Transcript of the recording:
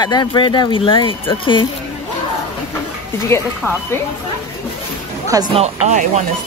That bread that we liked, okay. Did you get the coffee? Because now I want to.